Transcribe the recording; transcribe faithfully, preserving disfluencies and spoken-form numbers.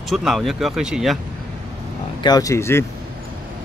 Chút nào nhé các anh chị nhé. Keo chỉ zin.